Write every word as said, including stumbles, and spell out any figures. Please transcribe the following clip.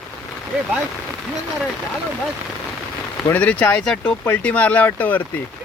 ए भाई, कोणीतरी चायचा टोप पलटी मारला वाटतं वरती.